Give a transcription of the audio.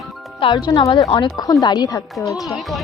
তার জন্য আমাদের অনেকক্ষণ দাঁড়িয়ে থাকতে হয়েছে।